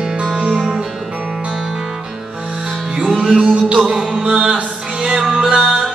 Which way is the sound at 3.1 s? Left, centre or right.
Right.